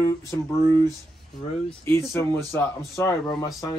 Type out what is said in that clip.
Some brews. Brews. Eat some wasabi. I'm sorry, bro. My sinus.